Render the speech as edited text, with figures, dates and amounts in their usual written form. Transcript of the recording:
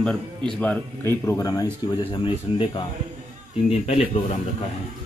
इस बार कई प्रोग्राम है, इसकी वजह से हमने संडे का 3 दिन पहले प्रोग्राम रखा है।